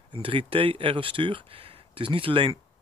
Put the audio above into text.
Een 3T aerostuur. Het is niet alleen